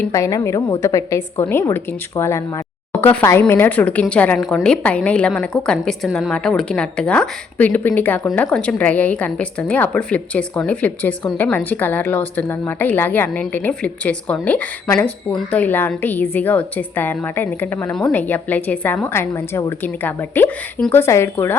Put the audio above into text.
దీనిపైన మీరు మూత పెట్టేసుకొని ఉడికించుకోవాలన్నమాట. ఒక 5 మినిట్స్ ఉడికించారనుకోండి, పైన ఇలా మనకు కనిపిస్తుంది అనమాట ఉడికినట్టుగా. పిండి పిండి కాకుండా కొంచెం డ్రై అయ్యి కనిపిస్తుంది. అప్పుడు ఫ్లిప్ చేసుకోండి. ఫ్లిప్ చేసుకుంటే మంచి కలర్లో వస్తుంది అనమాట. ఇలాగే అన్నింటినీ ఫ్లిప్ చేసుకోండి. మనం స్పూన్తో ఇలా అంటే ఈజీగా వచ్చేస్తాయి అనమాట. ఎందుకంటే మనము నెయ్యి అప్లై చేసాము అండ్ మంచిగా ఉడికింది కాబట్టి. ఇంకో సైడ్ కూడా.